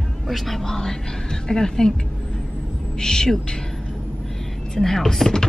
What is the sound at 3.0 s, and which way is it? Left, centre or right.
Speech, centre.